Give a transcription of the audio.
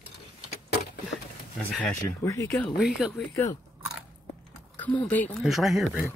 There's a cashew. Where he go? Where he go? Where he go? Come on, babe. He's right here, babe.